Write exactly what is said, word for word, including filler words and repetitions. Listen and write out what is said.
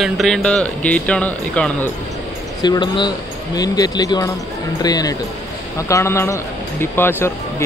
Entry ചെയ്യേണ്ട ഗേറ്റാണ് ഈ കാണുന്നത്. സോ ഇവിടെ നിന്ന് മെയിൻ ഗേറ്റിലേക്ക് വേണം എൻട്രി ചെയ്യാനായിട്ട്. ആ കാണുന്നതാണ് ഡിപ്പാച്ചർ.